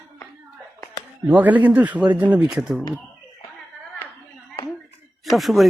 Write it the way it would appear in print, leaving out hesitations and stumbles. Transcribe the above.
নোয়াখালী কিন্তু সুপারির জন্য বিখ্যাত, সব সুপারি।